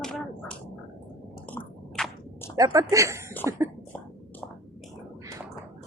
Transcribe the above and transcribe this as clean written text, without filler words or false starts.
Dapat.